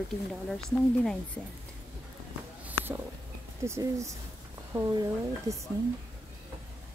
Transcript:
$13.99. So this is Cruella Disney.